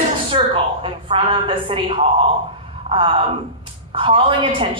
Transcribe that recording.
Circle in front of the city hall, calling attention.